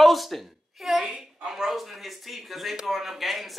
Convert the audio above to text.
Roasting? Me? I'm roasting his teeth because they throwing up gang.